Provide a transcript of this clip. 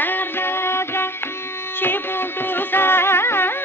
శివుడు.